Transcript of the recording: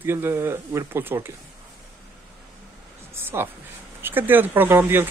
ديال ويربول تركيا. صافي، فاش كدير هاد ال programme ديالك.